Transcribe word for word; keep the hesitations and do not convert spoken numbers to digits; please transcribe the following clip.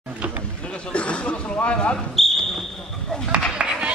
Que se lo, que se lo baje el alto.